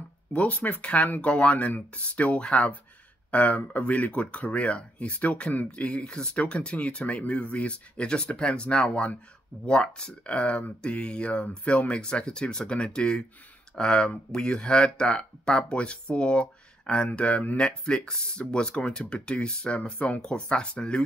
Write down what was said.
Will Smith can go on and still have a really good career. He can still continue to make movies. It just depends now on what the film executives are going to do. We heard that Bad Boys 4 and Netflix was going to produce a film called Fast and Loose.